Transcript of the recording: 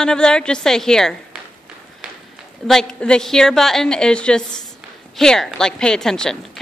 Over there, just say here. Like the here button is just here, like pay attention.